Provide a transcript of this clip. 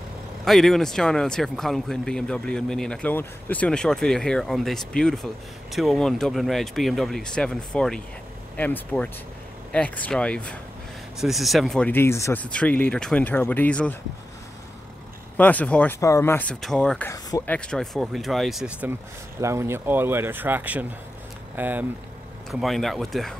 How you doing? It's John Reynolds here from Colm Quinn BMW and Mini in Athlone. Just doing a short video here on this beautiful 201 Dublin Reg BMW 740 M Sport xDrive. So this is 740 diesel, so it's a 3 litre twin turbo diesel. Massive horsepower, massive torque, xDrive four-wheel drive system, allowing you all-weather traction. Combine that with the